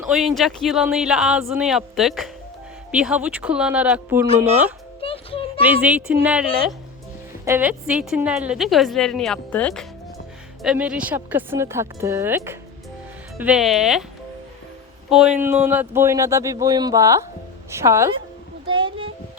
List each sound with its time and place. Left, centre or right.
0.0 s a woman's voice: centre
5.0 s music: centre
5.6 s a woman's voice: centre
15.1 s speech: centre